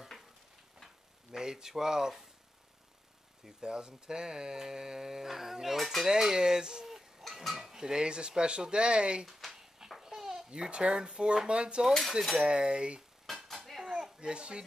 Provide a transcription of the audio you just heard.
May 12th, 2010. You know what today is? Today's a special day. You turned 4 months old today. Yes, you